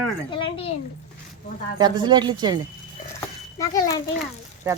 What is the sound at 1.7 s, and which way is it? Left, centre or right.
Speech, centre.